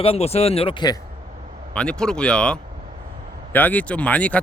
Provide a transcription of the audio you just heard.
빨간 곳은 이렇게 많이 푸르고요. 약이 좀 많이.